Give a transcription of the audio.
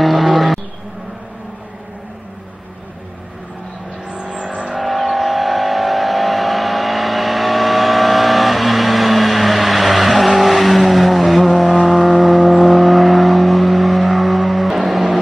Allora.